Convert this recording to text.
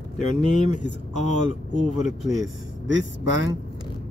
Their name is all over the place. This bank.